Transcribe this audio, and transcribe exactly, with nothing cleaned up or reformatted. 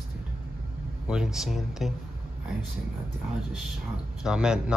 Wouldn't say anything? I ain't saying nothing. I was just shocked. No, I meant, no.